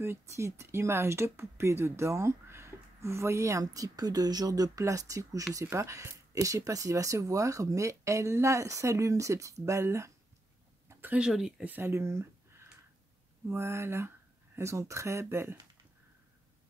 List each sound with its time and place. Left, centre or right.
0.0 s speech: right
10.9 s a sound: right
11.1 s speech: centre
11.8 s speech: right